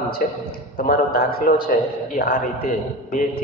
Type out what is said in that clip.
છે. તમારો દાખલો છે એ આ રીતે 2થી